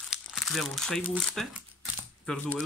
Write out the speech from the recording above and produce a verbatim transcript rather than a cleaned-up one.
Abbiamo sei buste per due.